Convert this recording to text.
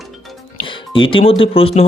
ইতিমধ্যে প্রশ্ন।